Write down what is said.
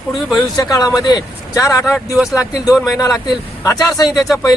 पूर्वी भविष्य काळामध्ये 4-8-8 दिवस लागतील, 2 महिना लागतील. आचारसंहितेच्या पहिले.